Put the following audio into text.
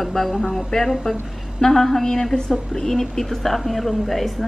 Pag bagong hango. Pero pag nahahanginan kasi super init dito sa aking room, guys.